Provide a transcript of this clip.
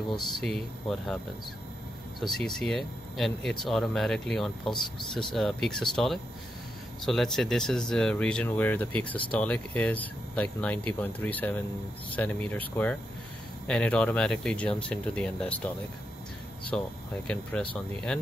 Will see what happens. So CCA, and it's automatically on pulse peak systolic. So let's say this is the region where the peak systolic is like 90.37 centimeter square, and it automatically jumps into the end diastolic. So I can press on the end.